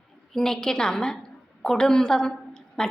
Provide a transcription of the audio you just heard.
இன்றைக்கி நாம் குடும்பம்.